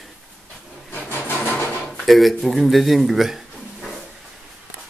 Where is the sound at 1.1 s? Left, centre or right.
Left.